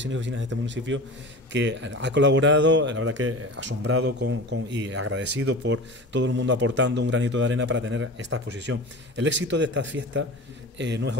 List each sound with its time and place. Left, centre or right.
0.0 s a man's voice: right